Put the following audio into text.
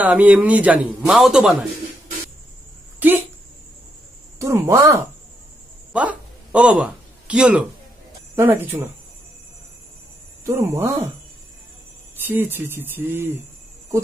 আমি এমনি জানি, মাও তো বানায়। কি তোর মা? বা ও বাবা, কি হলো? না না কিছু না। তোর মা? ছি ছি ছি ছি।